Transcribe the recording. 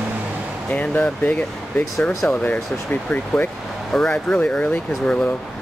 And a big, big service elevator, so it should be pretty quick. Arrived really early because we're a little